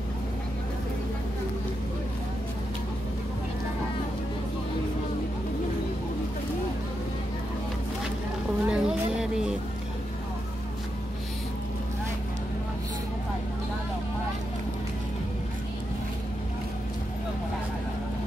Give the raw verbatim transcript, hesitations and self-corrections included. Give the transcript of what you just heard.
Unang hirit.